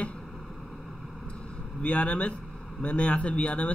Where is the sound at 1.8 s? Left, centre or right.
Left.